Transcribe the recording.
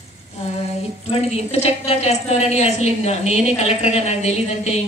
ఇటువంటిది ఇంత చక్కగా చేస్తారని అసలు నేనే కలెక్టర్గా నాకు తెలియదంటే.